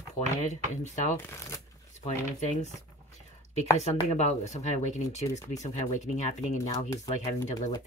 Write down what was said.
Disappointed in himself, disappointed in things. Because something about some kind of awakening too. This could be some kind of awakening happening, and now he's like having to live with